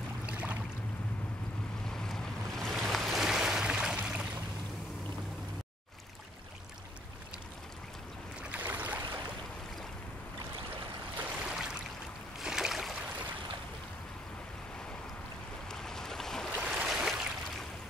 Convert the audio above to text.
(no speech)